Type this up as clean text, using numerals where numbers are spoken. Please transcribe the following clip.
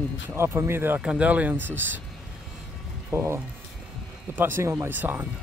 Offer me their condolences for the passing of my son.